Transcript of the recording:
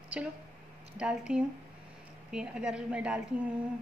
चलो डालती हूँ। फिर अगर मैं डालती हूँ।